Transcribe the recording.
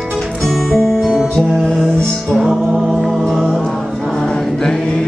Just call my name.